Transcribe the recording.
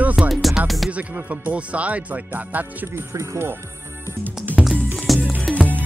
Feels like to have the music coming from both sides like that. That should be pretty cool.